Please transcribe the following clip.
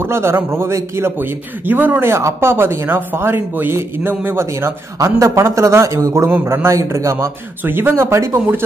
பொருளாதாரம் ரொம்பவே கீழே போய் இவருடைய அப்பா பார்த்தீங்கன்னா ஃபாரின் போய் இன்னமுமே பார்த்தீங்கன்னா அந்த பணத்துல தான் இவங்க குடும்பம் ரன் ஆகிட்டு இருக்காமா. ஸோ இவங்க படிப்பை முடிச்ச